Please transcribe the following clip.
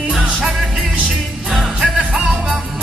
شب پیشین که بخوابم.